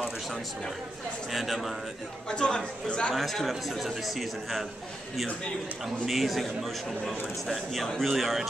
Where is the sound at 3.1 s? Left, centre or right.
Centre.